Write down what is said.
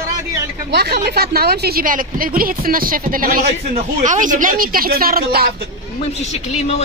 واخا أمي فاطمة هو مشي يجيبها لك، قولي تسنى الشيف هذا اللي غيجي. غيتسنى خويا. ها هو يجيب لها ميكا حيت فيها الرده. المهم شي كليمه.